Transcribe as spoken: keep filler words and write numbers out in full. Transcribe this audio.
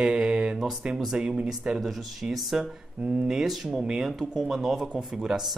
É, nós temos aí o Ministério da Justiça, neste momento, com uma nova configuração.